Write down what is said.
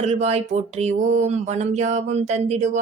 அருள்வாய் போற்றி. ஓம் வனம் யாவும் தந்திடுவாய்.